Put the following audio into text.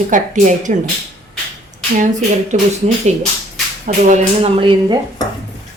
കട്ടിയായിട്ടുണ്ടാവും. ഞാൻ സിഗരറ്റ് ബുഷിന് ചെയ്യാം. അതുപോലെ തന്നെ നമ്മൾ ഇതിന്റെ